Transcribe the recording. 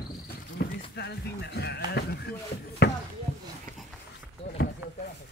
¿Dónde está el final? Todo lo que hacía usted.